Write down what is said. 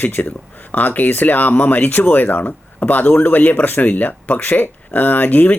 ആ കേസിൽ ആ അമ്മ മരിച്ചു പോയതാണ്. അപ്പോൾ അതുകൊണ്ട് വലിയ പ്രശ്നമില്ല. പക്ഷേ ജീവി.